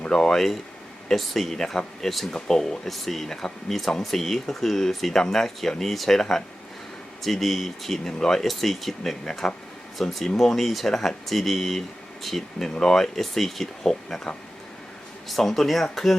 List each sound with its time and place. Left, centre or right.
0.1 s speech: centre
7.2 s speech: centre
15.3 s speech: centre